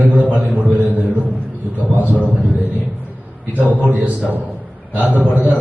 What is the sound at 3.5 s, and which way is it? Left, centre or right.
A man's voice, right.